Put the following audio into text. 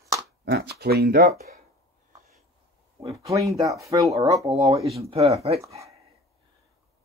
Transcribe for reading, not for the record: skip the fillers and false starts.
That's cleaned up. We've cleaned that filter up, although it isn't perfect.